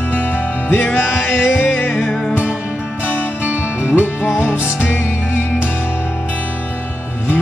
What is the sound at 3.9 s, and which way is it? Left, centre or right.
Music, left.